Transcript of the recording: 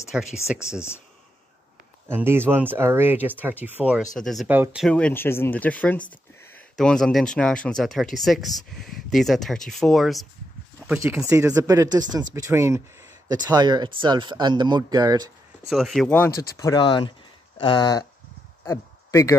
36s. And these ones are radius 34, so there's about 2 inches in the difference. The ones on the Internationals are 36, these are 34s. But you can see there's a bit of distance between the tyre itself and the mudguard. So if you wanted to put on a bigger